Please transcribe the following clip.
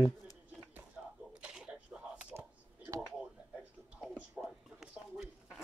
Even if you just eat tacos with extra hot sauce and you were holding an extra cold Sprite, and for some reason.